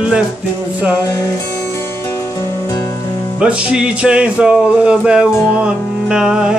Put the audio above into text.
Left inside. But she changed all of that one night.